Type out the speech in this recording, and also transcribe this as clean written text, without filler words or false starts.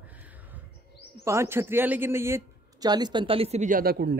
5 छतरियाँ, लेकिन ये 40-45 से भी ज़्यादा कुंड।